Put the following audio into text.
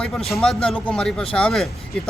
કોઈ પણ સમાજના લોકો મારી પાસે આવે એ.